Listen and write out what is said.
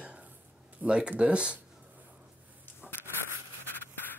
Like this.